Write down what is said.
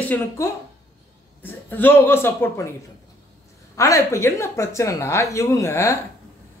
Joko support பண்ணிக்கிட்டு இருக்காங்க. ஆனால் இப்போ என்ன பிரச்சனைனா, இவங்க